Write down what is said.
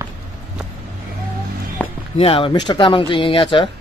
यहाँ हाम्रो मिस्टर तामाङ चाहिँ यहाँ छ।